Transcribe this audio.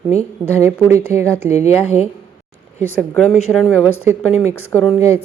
मी धनेपूड इथे घातलेली आहे. हे सगळं मिश्रण व्यवस्थितपणे मिक्स करून घ्यायचं.